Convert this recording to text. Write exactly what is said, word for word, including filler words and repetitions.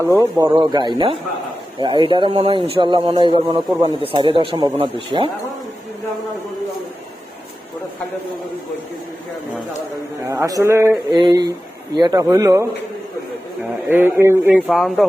কালো বড় গাই না? এইটারে মনে হয় ইনশাল্লাহ মনে হয় এবার মনে হয় কোরবানিতে সাইডে দেওয়ার সম্ভাবনা বেশি। হ্যাঁ, আসলে এই ইয়েটা হইলো, এই এই এই ফার্মটা।